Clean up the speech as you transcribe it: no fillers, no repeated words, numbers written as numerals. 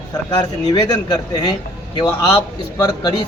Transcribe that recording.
सरकार से निवेदन करते हैं कि वह आप इस पर कड़ी।